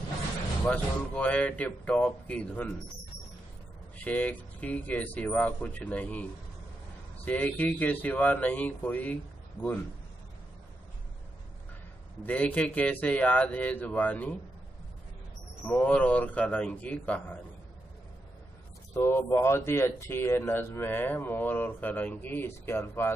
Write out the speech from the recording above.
बस उनको है टिप टॉप की धुन, शेखी के सिवा कुछ नहीं, शेखी के सिवा नहीं कोई गुण। देखे कैसे याद है जुबानी, मोर और कलंकी कहानी। तो बहुत ही अच्छी ये नज़्म है मोर और कलंकी। इसके अल्फाज।